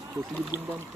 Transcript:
Sesi girdiğinden.